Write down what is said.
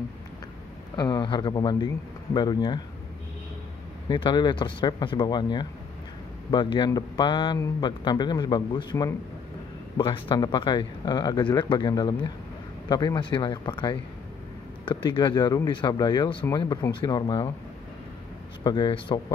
Harga pembanding barunya. Ini tali leather strap masih bawaannya. Bagian depan tampilnya masih bagus, cuman bekas tanda pakai, agak jelek bagian dalamnya, tapi masih layak pakai. Ketiga jarum di subdial semuanya berfungsi normal sebagai stopwatch.